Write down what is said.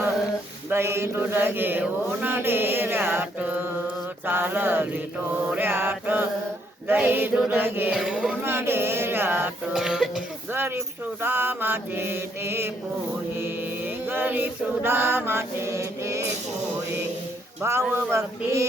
दही दूध घेऊन डेऱ्यात चालली तोऱ्यात, दही दूध घेऊन डेऱ्यात. गरीब सुदामाचे ते पोहे, गरीब सुदामाचे ते पोहे, भावभक्ती.